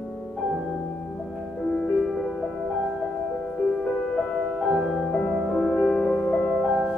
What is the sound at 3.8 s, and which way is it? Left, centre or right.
Music, centre.